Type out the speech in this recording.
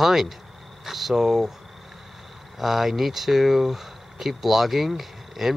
Behind. So I need to keep blogging and